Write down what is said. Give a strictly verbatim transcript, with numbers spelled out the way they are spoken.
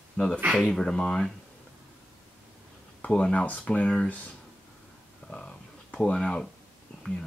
Another favorite of mine. Pulling out splinters, um, pulling out, you know.